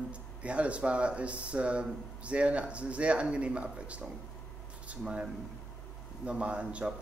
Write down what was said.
Ja, das ist eine sehr angenehme Abwechslung zu meinem normalen Job.